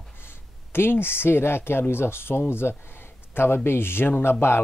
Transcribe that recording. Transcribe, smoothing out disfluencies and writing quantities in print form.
Quem será que a Luísa Sonza estava beijando na balada?